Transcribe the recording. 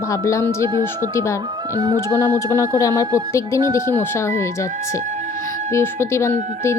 ভাবলাম যে বৃহস্পতিবার মুছবো না মুছবো না করে আমার প্রত্যেক দিনই দেখি মশা হয়ে যাচ্ছে। বৃহস্পতিবার দিন।